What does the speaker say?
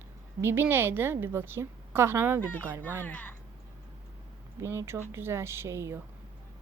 Bibi neydi? Bir bakayım. Kahraman Bibi galiba, aynen. Bibi'nin çok güzel şeyi yok.